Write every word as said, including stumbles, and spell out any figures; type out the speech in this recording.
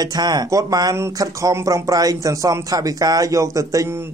ថាគាត់បានខិតខំប្រឹងប្រែងសន្សំថវិកាយកទៅទិញ។